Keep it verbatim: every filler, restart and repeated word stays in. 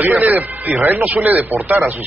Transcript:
Israel no suele deportar a sus